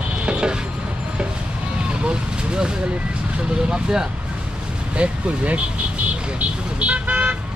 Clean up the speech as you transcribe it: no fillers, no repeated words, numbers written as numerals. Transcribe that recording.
বল আছে খালি সুন্দর করে মাপ দেয়া এক কই এক।